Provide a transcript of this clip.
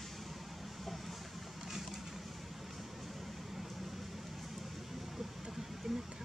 គប់ទឹកតិចណា។